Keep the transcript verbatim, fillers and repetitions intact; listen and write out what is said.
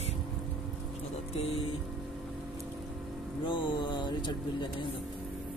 Shoutout kay Bro uh, Richard Villan, ayan.